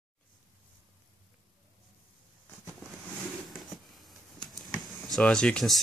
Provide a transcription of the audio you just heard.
So as you can see,